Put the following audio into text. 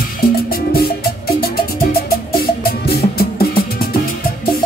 (no speech)